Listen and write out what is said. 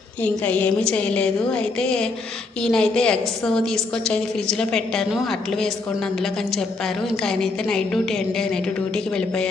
ఇంకా ఏమీ చేయలేదు. అయితే ఈయనైతే ఎగ్స్ తీసుకొచ్చి అది ఫ్రిడ్జ్లో పెట్టాను, అట్లు వేసుకోండి అందులోకి అని చెప్పారు. ఇంకా ఆయన అయితే నైట్ డ్యూటీ అండి, ఆయన అయితే డ్యూటీకి వెళ్ళిపోయారు.